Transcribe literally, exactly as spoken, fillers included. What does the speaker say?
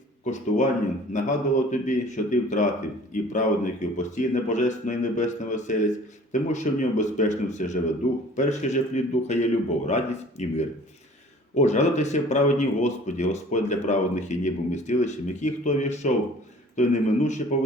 Коштування нагадувало тобі, що ти втратив, і праведників постійна божественна і небесна веселість, тому що в ньому безпечно все живе дух, перший же плід духа є любов, радість і мир. Отже, радуйтеся, праведні в Господі, Господь для праведних є ніби вмістилищем, який хто війшов, той неминуче.